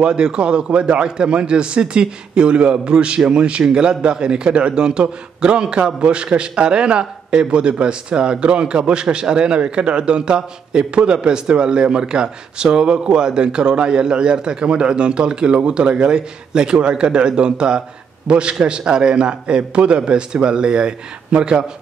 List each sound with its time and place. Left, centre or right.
0.0 s a man's voice: centre